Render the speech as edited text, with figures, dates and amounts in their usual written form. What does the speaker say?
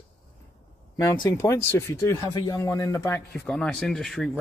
Mounting points, so if you do have a young one in the back, you've got a nice industry